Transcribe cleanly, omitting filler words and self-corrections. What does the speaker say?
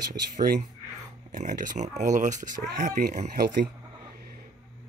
Risk-free, and I just want all of us to stay happy and healthy.